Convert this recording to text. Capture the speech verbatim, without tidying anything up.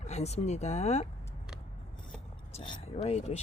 않습니다. 자, 요 아이도.